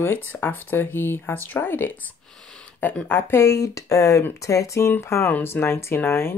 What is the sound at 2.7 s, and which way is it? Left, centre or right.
Speech, left.